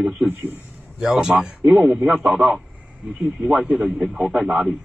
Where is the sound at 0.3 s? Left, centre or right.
Right.